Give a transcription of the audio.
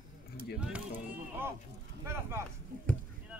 Idzie do przodu. Teraz masz!